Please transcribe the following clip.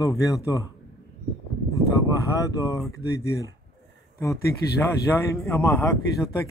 90, ó. Não tá amarrado, ó, que doideira. Então tem que já amarrar, porque já tá.